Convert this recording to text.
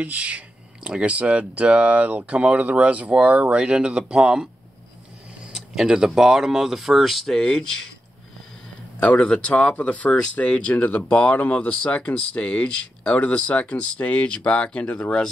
Like I said, it'll come out of the reservoir right into the pump, into the bottom of the first stage, out of the top of the first stage into the bottom of the second stage, out of the second stage back into the reservoir.